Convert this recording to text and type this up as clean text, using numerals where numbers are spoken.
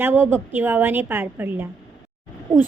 व भक्तिभावाने पार पडला.